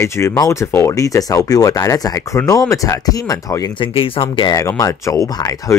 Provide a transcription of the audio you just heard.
住 Multifort 呢隻手錶啊，但係咧就係 Chronometer 天文台認證機芯嘅，咁啊早排推。